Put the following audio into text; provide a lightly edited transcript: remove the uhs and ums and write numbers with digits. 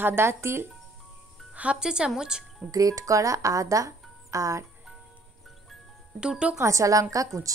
সাদা তিল, হাফ চা চামচ গ্রেট করা আদা আর দুটো কাঁচা লঙ্কা কুচি।